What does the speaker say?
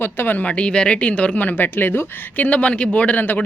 కొత్తవి అనమాట. ఈ వెరైటీ ఇంతవరకు మనం పెట్టలేదు. కింద మనకి బోర్డర్ అంతా కూడా.